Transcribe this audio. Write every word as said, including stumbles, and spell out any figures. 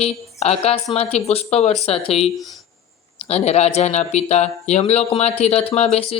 આકાશમાંથી પુષ્પવર્ષા થઈ અને રાજાના પિતા યમલોકમાંથી રથમાં બેસી.